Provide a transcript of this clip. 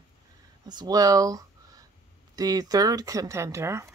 As well, the third contender.